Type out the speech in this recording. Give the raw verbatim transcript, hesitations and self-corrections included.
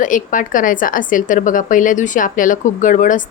एक पाठ करायचा असेल तर बघा, पहिल्या दिवशी आपल्याला खूप गडबड असते.